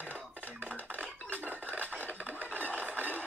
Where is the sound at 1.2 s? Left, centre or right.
Right.